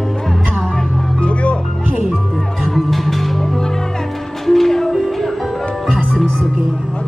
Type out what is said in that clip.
다 해일 듯합니다. 가슴 속에.